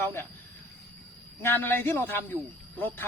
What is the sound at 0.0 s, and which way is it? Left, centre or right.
Speech, left.